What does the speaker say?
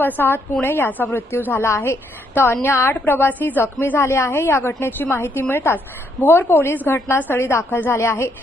वसाहत पुणे याचा मृत्यू झाला आहे, तर अन्य 8 प्रवासी जखमी झाले आहे. या घटनेची माहिती मिळताच भोर पोलीस घटनास्थळी दाखल झाले आहे.